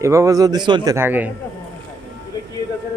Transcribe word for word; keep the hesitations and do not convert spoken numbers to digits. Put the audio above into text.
এভাবে যদি চলতে থাকে।